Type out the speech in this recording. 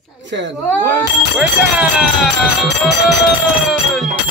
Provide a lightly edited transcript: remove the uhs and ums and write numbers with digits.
Govinda.